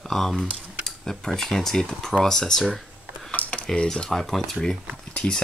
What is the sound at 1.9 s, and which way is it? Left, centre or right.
Speech, centre.